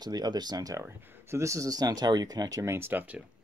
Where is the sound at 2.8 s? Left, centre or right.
Right.